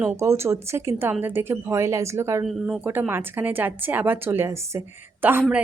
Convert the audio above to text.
নৌকাও চড়ছে, কিন্তু আমাদের দেখে ভয় লাগছিলো, কারণ নৌকোটা মাঝখানে যাচ্ছে আবার চলে আসছে। তো আমরা।